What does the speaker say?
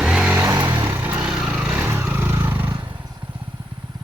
(no speech)